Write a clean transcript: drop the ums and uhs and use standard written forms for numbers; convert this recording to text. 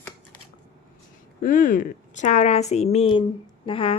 ชาวราศีมีนนะคะ